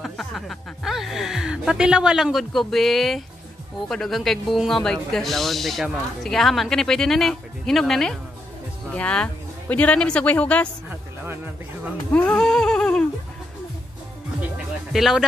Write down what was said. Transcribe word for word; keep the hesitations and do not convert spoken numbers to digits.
Patilawa lang gud ko be. Oh, kadaghan kay bunga, my gosh. Tilawan di ka, ma'am. Sige, haman kani pwede na ni. Hinog na ni. Yes, ma'am. Sige ha. Pwede ra ni bisag way hugas. Ah, tilawan na di ka, ma'am. Tilaw.